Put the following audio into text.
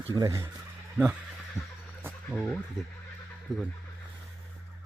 จริงเลย เนาะ โอ้ดูดิ ทุกคน